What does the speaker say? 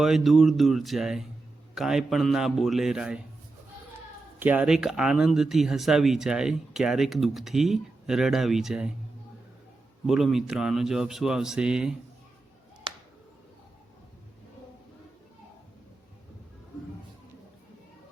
તોય દૂર દૂર જાય, કાંઈ પણ ના બોલે રાય. ક્યારેક આનંદથી હસાવી જાય, ક્યારેક દુઃખથી રડાવી જાય. બોલો મિત્રો, આનો જવાબ શું આવશે?